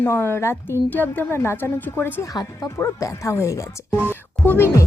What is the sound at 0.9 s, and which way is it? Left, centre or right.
Speech, left.